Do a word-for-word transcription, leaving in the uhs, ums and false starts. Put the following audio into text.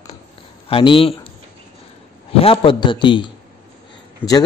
आणि ह्या पद्धती जग.